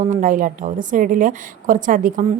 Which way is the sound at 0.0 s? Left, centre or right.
Right.